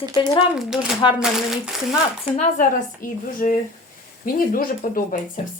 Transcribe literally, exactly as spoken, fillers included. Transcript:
п'ять грамів, дуже гарна на них ціна, ціна зараз і дуже, мені дуже подобається все.